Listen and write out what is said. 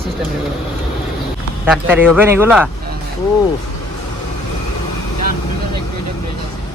System এগুলো। ডাক্তারি oven এগুলা? হ্যাঁ। ও। এটা ফ্রেশ আছে।